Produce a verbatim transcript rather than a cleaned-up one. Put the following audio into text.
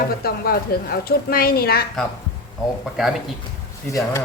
บ่ต้องเว้าถึงเอาชุดใหม่นี่ละ ครับ เอาปากกาไม่จิกสีแดงมา